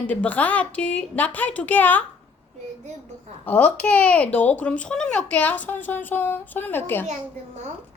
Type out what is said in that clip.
De bras as-tu? 나 팔 두 개야. J'ai deux bras. 오케이. 너 그럼 손은 몇 개야? 손, 손, 손. 손은 몇 개야? Combien de mains?